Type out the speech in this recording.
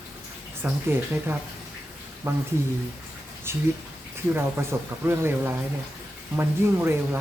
สังเกตไหมครับ บางที ชีวิตที่เราประสบกับเรื่องเลวร้ายเนี่ย มันยิ่งเลวร้าย